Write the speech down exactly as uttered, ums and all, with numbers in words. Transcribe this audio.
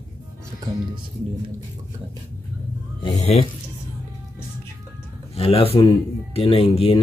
So come this side uendelee kukata. Ehe. Alafu tena ingine.